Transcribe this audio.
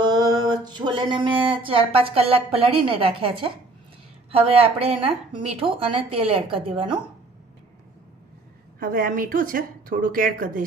છોલેને મેં 4-5 કલાક પલાળીને રાખ્યા છે. હવે આપણે એના મીઠું અને તેલ એડ કરી દેવાનું. હવે આ મીઠું છે, થોડુંક એડ કરી દઈશું.